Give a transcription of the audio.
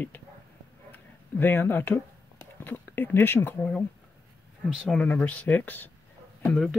Then I took the ignition coil from cylinder number 6 and moved